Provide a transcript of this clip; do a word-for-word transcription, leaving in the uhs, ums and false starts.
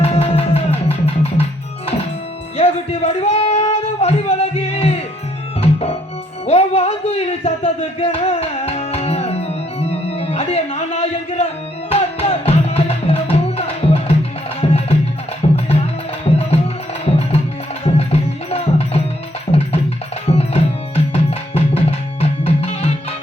ஏ குட்டி வடிவான வடிவழகி, ஓ வாங்குயில் சத்தத்துக்கு அடிய நானா என்கிற தத்த நானா என்கிற மூணா உன்னை நம்பி வந்தனே வீணா. அடியே நானா என்கிற மூணா உன்னை நம்பி வந்தனே வீணா.